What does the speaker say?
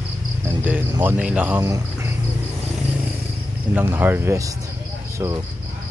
And then mo na ilang harvest. So.